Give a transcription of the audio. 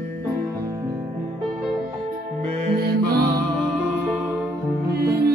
메마른.